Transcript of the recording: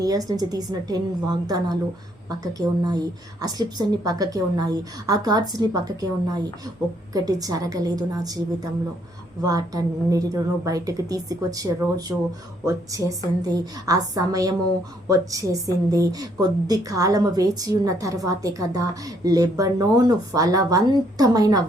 Years నుంచి తీసిన 10 వాగ్దానాలు పక్కకే ఉన్నాయి. ఆ స్లిప్స్ అన్ని పక్కకే ఉన్నాయి. ఆ కార్డ్స్ అన్ని పక్కకే ఉన్నాయి. ఒక్కటి జరగలేదు నా జీవితంలో. వాటన్నిటిను బయటకు తీసుకొచ్చే రోజు వచ్చేసింది. ఆ సమయము వచ్చేసింది. కొద్ది కాలము వేచి ఉన్న తర్వాతే కదా లెబనోను ఫలవంతమైన.